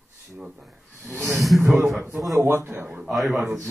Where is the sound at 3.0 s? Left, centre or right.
Centre.